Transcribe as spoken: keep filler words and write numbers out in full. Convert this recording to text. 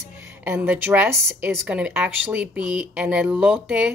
And the dress is gonna actually be an elote.